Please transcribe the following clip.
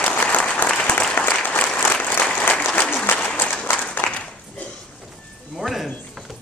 Good morning.